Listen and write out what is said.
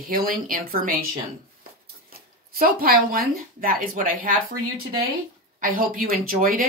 Healing information. So pile one, that is what I had for you today. I hope you enjoyed it.